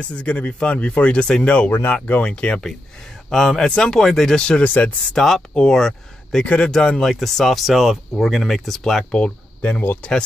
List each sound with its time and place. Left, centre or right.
0.1 s speech: centre
5.1 s speech: centre
9.2 s speech: centre